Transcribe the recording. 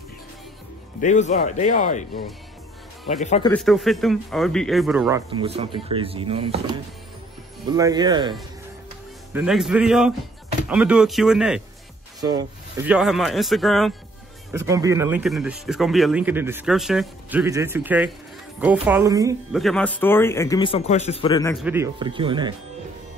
They was alright. They alright, bro. Like, if I could have still fit them, I would be able to rock them with something crazy. You know what I'm saying? But like, yeah. The next video, I'm gonna do a Q&A. So if y'all have my Instagram, it's gonna be in the link in the it's gonna be a link in the description. DreezyJ2K. Go follow me, look at my story, and give me some questions for the next video for the Q&A.